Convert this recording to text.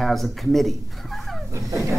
Has a committee.